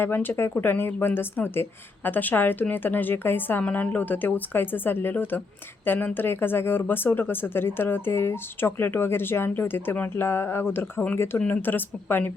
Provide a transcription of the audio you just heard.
साहेबांचे काही कुटाणे बंदच नव्हते. आता शाळेतून येताना जे काही सामान आणलं होतं ते उचकायचं चाललेलं होतं. त्यानंतर एका जागेवर बसवलं कसं तरी, तर ते चॉकलेट वगैरे जे आणले होते ते म्हटलं अगोदर खाऊन घेतो, नंतरच मग पाणी.